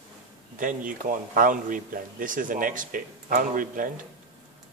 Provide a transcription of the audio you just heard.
Then you go on boundary blend. This is the next bit. Boundary blend.